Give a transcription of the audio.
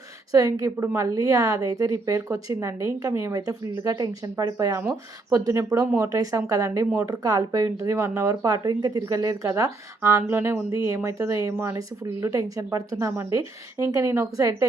So, ఇంక ఇప్పుడు మళ్ళీ అదైతే రిపేర్కొచ్చిందండి. ఇంకా మేమైతే ఫుల్గా టెన్షన్ పడిపోయాము. పొద్దునెప్పుడో మోటరేసాం కదండీ! మోటర్ కాలిపోయి ఉంటుంది. 1 అవర్ పాటు ఇంకా తిరగలేదు కదా! ఆన్లోనే ఉంది. ఏమైతదో ఏమో అనేసి ఫుల్ టెన్షన్ పడుతున్నామండి. ఇంకా నేను ఒక సైడ్.